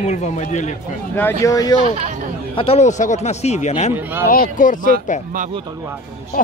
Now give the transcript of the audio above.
Múlva majd jönnek fel. Nagyon jó. Hát a lószagot már szívja, nem? Igen, már, akkor szuper. Már volt a lóháton is.